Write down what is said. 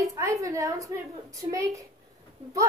I have an announcement to make, but